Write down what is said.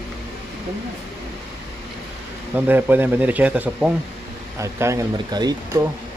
¿Dónde se pueden venir a echar este sopón? Acá en el mercadito.